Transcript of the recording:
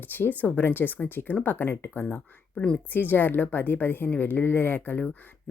శుభ్రం చేసుకుని చికెన్ పక్కన పెట్టుకుందాం. ఇప్పుడు మిక్సీ జార్లో 10-15 వెల్లుల్లి రేకలు,